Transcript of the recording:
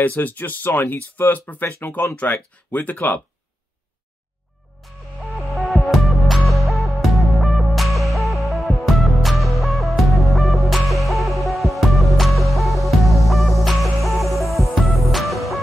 Has just signed his first professional contract with the club.